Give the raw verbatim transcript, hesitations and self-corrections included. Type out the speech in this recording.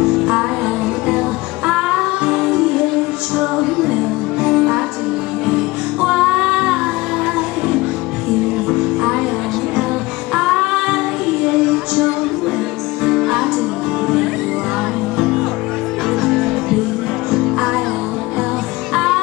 I L L I H O L I D A Y. P I L L I H O L I D A Y. B I L L I.